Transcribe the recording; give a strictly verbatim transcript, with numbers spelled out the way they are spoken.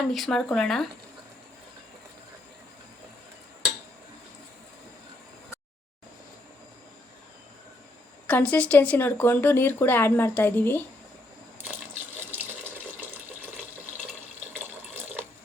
Mix ಮಾಡ್ಕೊಳ್ಳೋಣ. Consistency ನೋಡಿಕೊಂಡು ನೀರು ಕೂಡ ಆ್ಯಡ್ ಮಾಡ್ತಾಯಿದ್ದೀವಿ.